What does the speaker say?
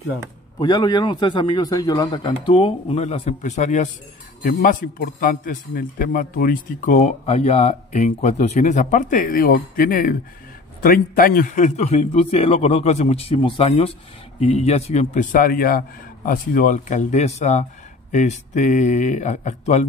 Claro. Pues ya lo oyeron ustedes, amigos, es Yolanda Cantú, una de las empresarias más importantes en el tema turístico allá en Cuatro Ciénegas. Aparte, digo, tiene 30 años en la industria, yo lo conozco hace muchísimos años y ya ha sido empresaria, ha sido alcaldesa, actualmente.